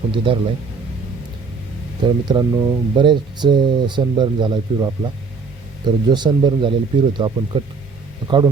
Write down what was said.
ते धरला आहे. तर मित्रांनो, बरेच सनबर्न झाला आहे पेरू आपला. तर जो सनबर्न झालेला पेरू तो आपण कट काढून.